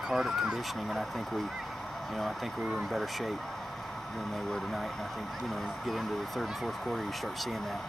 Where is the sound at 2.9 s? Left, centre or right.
Centre.